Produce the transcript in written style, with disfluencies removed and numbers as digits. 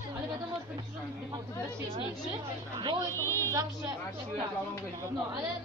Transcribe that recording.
Ale wiadomo, że ten przyrząd jest de facto bezpieczniejszy, bo jest po prostu zawsze tak. No, ale.